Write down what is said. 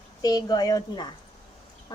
તે ગયો જ ના.